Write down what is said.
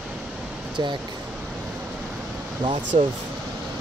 Deck. Lots of